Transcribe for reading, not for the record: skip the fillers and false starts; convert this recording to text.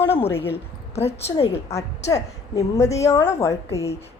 முறையில் பிரச்சனைகள் அற்ற நிம்மதியான வாழ்க்கையை.